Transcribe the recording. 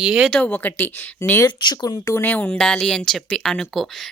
ఏదో ఒకటి నేర్చుకుంటూనే ఉండాలి అని చెప్పి అనుకో.